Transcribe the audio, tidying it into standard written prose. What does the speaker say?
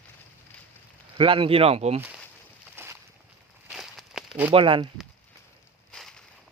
ลั่นพี่น้องผม โอ้บ่ลั่น